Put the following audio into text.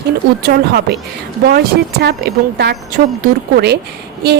উজ্জ্বল হবে। বয়সের ছাপ এবং দাগ ছোপ দূর করে।